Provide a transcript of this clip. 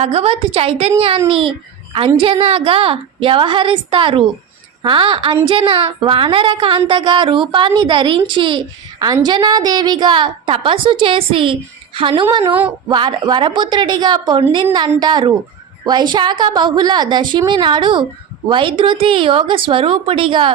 భగవత్ చైతన్యాన్ని అంజనాగా వ్యవహరిస్తారు. ఆ అంజన వానరకాంతగా రూపాన్ని ధరించి అంజనాదేవిగా తపస్సు చేసి హనుమను వరపుత్రుడిగా పొందిందంటారు. వైశాఖ బహుళ దశమి నాడు వైధృతి యోగ స్వరూపుడిగా.